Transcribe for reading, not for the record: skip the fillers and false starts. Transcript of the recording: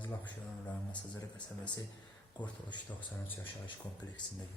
Abşeron rayon Masazır qəsəbəsi Qurtuluş 93 yaşayış kompleksində.